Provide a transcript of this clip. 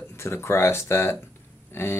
to the cryostat.